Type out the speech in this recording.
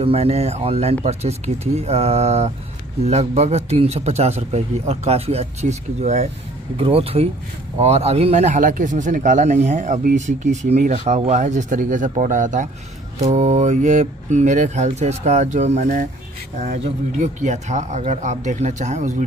मैंने online purchase की थी लगभग 350 रुपये की, और काफ़ी अच्छी इसकी जो है ग्रोथ हुई। और अभी मैंने हालांकि इसमें से निकाला नहीं है, अभी इसी की इसी में ही रखा हुआ है जिस तरीके से पॉट आया था। तो ये मेरे ख्याल से इसका जो मैंने जो वीडियो किया था, अगर आप देखना चाहें उस वीडियो।